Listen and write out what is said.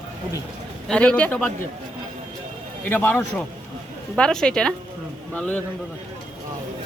আর এইটা? বাজছে, এটা 1200। 1200 এটা না? ভালোই আছেন দাদা।